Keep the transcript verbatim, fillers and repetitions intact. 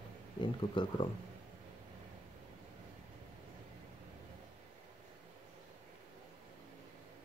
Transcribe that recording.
In Google Chrome.